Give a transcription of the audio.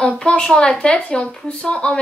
En penchant la tête et en poussant en même